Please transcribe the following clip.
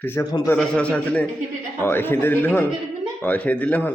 পিছে ফোনটো এটা চাইছিলে। অঁ, এইখিনিতে দিলে হ'ল। অঁ, এইখিনি দিলে হ'ল।